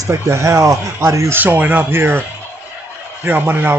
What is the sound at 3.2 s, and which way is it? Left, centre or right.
Speech, right.